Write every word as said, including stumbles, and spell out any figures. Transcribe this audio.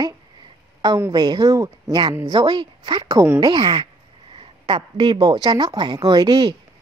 Ông về hưu, nhàn rỗi, phát khùng đấy hả? Tập đi bộ cho nó khỏe người đi.